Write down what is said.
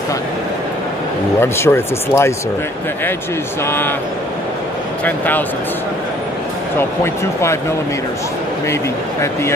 Cut. Ooh, I'm sure it's a slicer. The edge is 10 thousandths, so 0.25 millimeters maybe at the